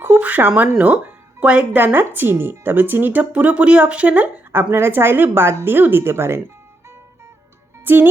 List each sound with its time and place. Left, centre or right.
0.2 s speech: right
4.7 s speech: right
7.9 s speech: right